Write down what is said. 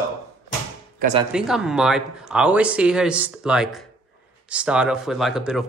Guys, I think I always see her like start off with like a bit of